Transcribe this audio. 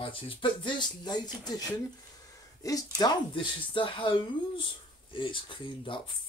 But this late edition is done. This is the hose. It's cleaned up.